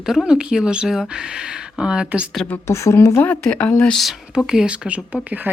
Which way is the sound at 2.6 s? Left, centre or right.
Left.